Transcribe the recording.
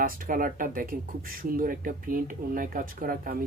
Last কালারটা দেখেন, খুব সুন্দর একটা প্রিন্ট, ওড়নায় কাজ করা, কামিজ।